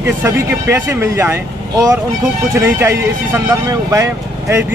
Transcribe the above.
के सभी के पैसे मिल जाएं और उनको कुछ नहीं चाहिए। इसी संदर्भ में वह।